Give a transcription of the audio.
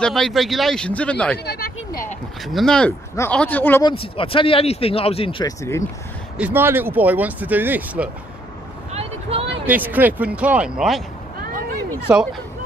They've made regulations, haven't they? Go back in there? No, all I wanted, I tell you anything that I was interested in is my little boy wants to do this, look. Oh, the climbing. This clip and climb, right? Oh. So.